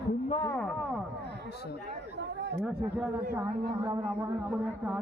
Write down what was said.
সুন্দর। এবার শেষে একটা হাঁড়ি যাবেন আমাদের করে একটা।